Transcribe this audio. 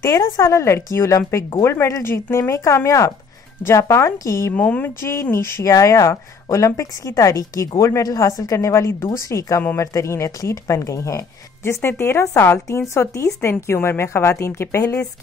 13 साल लड़की Olympic gold medal जीतने में कामयाब। जापान की मोमोजी निशियाया ओलंपिक्स की तारीख की गोल्ड मेडल हासिल करने वाली दूसरी कम उम्र तरीन एथलीट बन गई हैं, जिसने 13 साल 330 दिन की उम्र में ख़वातीन के पहले।